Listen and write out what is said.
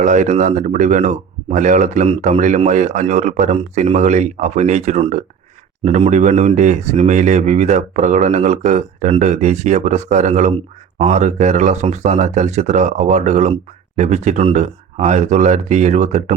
ആളായിരുന്ന നെടുമുടി വേണു മലയാളത്തിലും തമിഴിലുമായി 500-ൽ പരം സിനിമകളിൽ അഭിനയിച്ചിട്ടുണ്ട്. നെടുമുടി വേണുവിന്റെ സിനിമയിലെ വിവിധ പ്രകടനങ്ങൾക്ക് 2 ദേശീയ പുരസ്കാരങ്ങളും 6 കേരള സംസ്ഥാന ചലച്ചിത്ര അവാർഡുകളും ലഭിച്ചിട്ടുണ്ട്. 1978.